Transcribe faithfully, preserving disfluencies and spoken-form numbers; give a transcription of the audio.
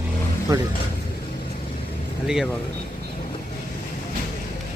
ನೋಡಿ, ಅಲ್ಲಿಗೆ ಬಾಗಿಲು.